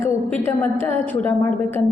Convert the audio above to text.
ಉಪ್ಪಿಟ್ಟು ಮತ್ತು ಚೂಡ ಮಾಡ್ಬೇಕಂತ.